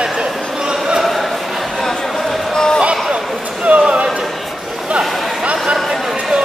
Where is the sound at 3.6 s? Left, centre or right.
Right.